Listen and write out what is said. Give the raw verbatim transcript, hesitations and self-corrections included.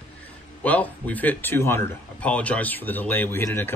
Well, we've hit two hundred. I apologize for the delay. We hit it a couple.